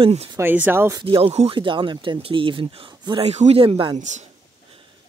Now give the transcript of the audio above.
Van jezelf die je al goed gedaan hebt in het leven. Of waar je goed in bent.